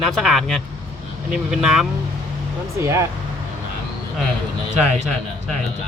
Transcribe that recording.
น้ำสะอาดไง อันนี้มันเป็นน้ำเสีย น้ำ เออ อยู่ใน ใช่ใช่ใช่